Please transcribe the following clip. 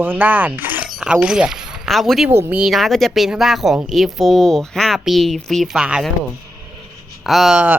ทางด้านอาวุธไม่ใช่อาวุธที่ผมมีนะก็จะเป็นทางด้านของ A4 5 ปี Free Fire นะครับผม